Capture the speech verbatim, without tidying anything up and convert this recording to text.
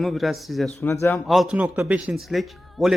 Biraz size sunacağım. altı nokta beş inçlik O L E D.